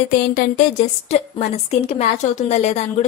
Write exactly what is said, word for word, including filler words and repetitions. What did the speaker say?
అయితే ఏంటంటే జస్ట్ మన స్కిన్ కి మ్యాచ్ అవుతుందా లేదా అని కూడా.